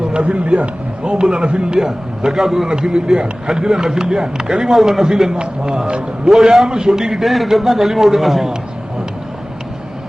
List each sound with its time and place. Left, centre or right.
0.1 s a man's voice: right; by 2.6 s centre
2.6 s a man's voice: right; by 5.0 s centre
5.0 s a man's voice: centre